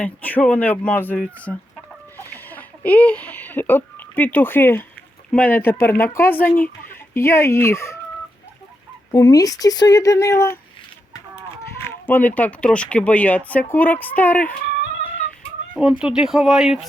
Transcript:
Чого вони обмазуються? І от петухи в мене тепер наказані. Я їх у місті соєдинила. Вони так трошки бояться курок старих. Вон туди ховаються.